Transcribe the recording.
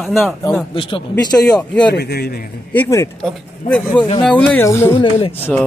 ना ना, बेश्टो यो यो रे, एक मिनिट. ना, उलय उलय उलय उलय. सो.